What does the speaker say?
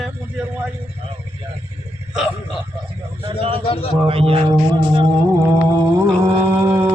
હું દેરું આવ્યું. બાપુ.